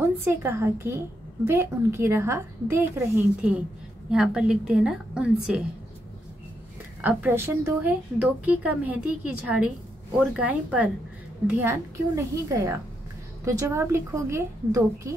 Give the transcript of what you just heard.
उनसे कहा कि वे उनकी राह देख रही थी। यहाँ पर लिख देना उनसे। अब प्रश्न 2 है, दोकी का मेहंदी की झाड़ी और गाय पर ध्यान क्यों नहीं गया? तो जवाब लिखोगे, दोकी।